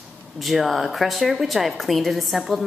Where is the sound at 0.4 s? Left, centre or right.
Centre.